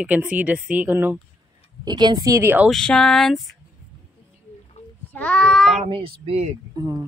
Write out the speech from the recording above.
You can see the sea, kuno. You can see the oceans. Tummy is big.